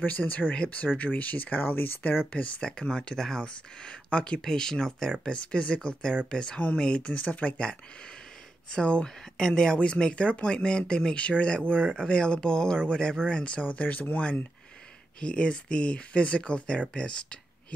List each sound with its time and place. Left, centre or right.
0.0 s speech: left
2.6 s speech: centre; by 14.2 s left
15.1 s speech: left